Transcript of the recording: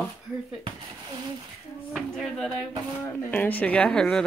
Perfect calendar that I wanted. And she got her little.